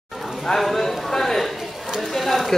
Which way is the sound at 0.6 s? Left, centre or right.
Centre.